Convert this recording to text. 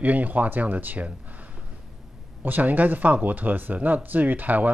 愿意花这样的钱，我想应该是法国特色。那至于台湾。